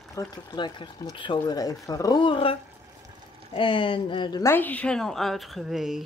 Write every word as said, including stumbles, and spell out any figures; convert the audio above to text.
Wordt het lekker. Ik moet zo weer even roeren. En uh, de meisjes zijn al uit geweest.